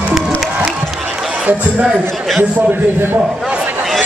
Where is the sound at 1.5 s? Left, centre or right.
Right.